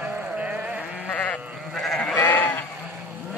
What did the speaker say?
(no speech)